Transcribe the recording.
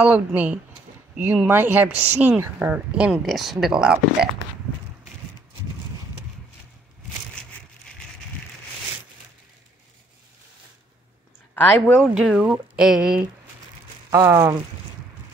Followed me, you might have seen her in this little outfit. I will do a